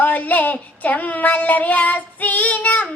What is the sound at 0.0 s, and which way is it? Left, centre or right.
Child singing, left.